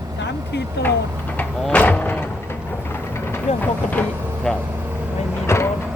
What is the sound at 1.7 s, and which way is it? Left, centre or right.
Vehicle, centre.